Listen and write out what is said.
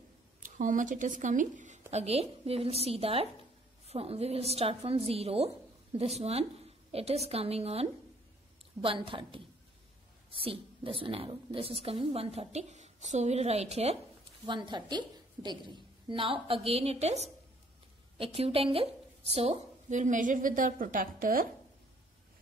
How much it is coming? Again we will see that we will start from 0. This one it is coming on 130. See this one arrow, this is coming 130. So we will write here 130 degree. Now again it is acute angle, so we will measure with our protractor.